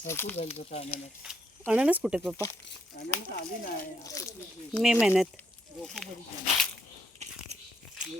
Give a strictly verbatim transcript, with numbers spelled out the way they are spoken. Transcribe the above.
भरपूर झाली होता अननस. अननस कुठे आहेत पप्पा? अननस आली नाही आता. मे महिन्यात. रोपं बरीच झाली.